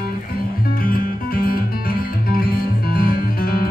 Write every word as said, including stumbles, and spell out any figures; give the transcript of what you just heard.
(no speech)